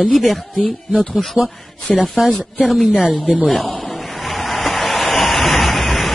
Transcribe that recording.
Liberté, notre choix, c'est la phase terminale des mollahs.